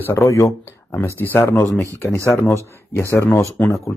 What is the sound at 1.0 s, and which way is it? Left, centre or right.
Speech, left.